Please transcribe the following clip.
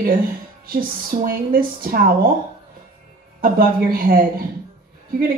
To just swing this towel above your head. You're going to